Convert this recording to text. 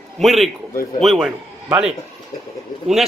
Muy rico, muy bueno, ¿vale? Una.